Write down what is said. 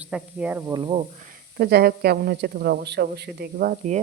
কী আর বলবো। তো যাই হোক, কেমন হয়েছে তোমরা অবশ্যই অবশ্যই দেখবা দিয়ে।